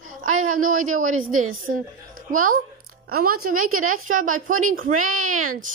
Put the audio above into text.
I have no idea what is this. Well, I want to make it extra by putting ranch.